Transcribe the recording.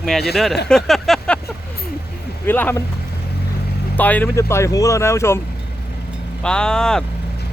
แม่จะเด้อ เวลามัน ต่อยนี่มันจะต่อยหูเรานะผู้ชม ป้าด